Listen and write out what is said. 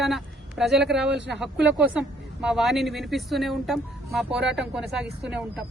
ప్రజలకు రావాల్సిన హక్కుల కోసం మా వాణిని వినిపిస్తూనే ఉంటాం, మా పోరాటం కొనసాగిస్తూనే ఉంటాం.